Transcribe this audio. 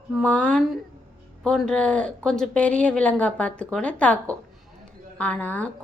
மான் போன்ற கொஞ்சம் பெரிய விலங்காக பார்த்து கூட தாக்கும். ஆனால்.